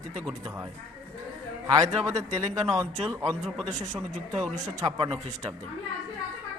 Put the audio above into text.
গঠিত হয়। হায়দ্রাবাদের তেলেঙ্গানা অঞ্চল অন্ধ্রপ্রদেশের সঙ্গে যুক্ত হয় 1956 খ্রিস্টাব্দে।